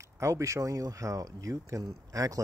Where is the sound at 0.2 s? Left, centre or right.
Right.